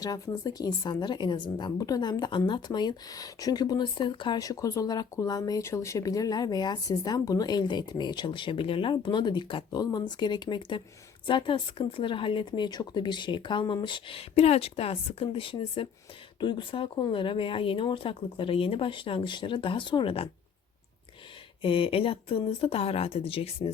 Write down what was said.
Etrafınızdaki insanlara en azından bu dönemde anlatmayın. Çünkü bunu size karşı koz olarak kullanmaya çalışabilirler veya sizden bunu elde etmeye çalışabilirler. Buna da dikkatli olmanız gerekmekte. Zaten sıkıntıları halletmeye çok da bir şey kalmamış. Birazcık daha sıkın dişinizi. Duygusal konulara veya yeni ortaklıklara, yeni başlangıçlara daha sonradan el attığınızda daha rahat edeceksiniz.